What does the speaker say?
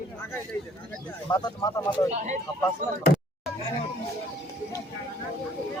মাথা মাথা মাথা।